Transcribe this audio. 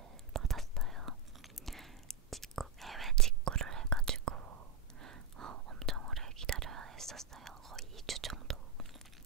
받았어요. 직구, 해외 직구를 해가지고 엄청 오래 기다려야 했었어요. 거의 2주 정도.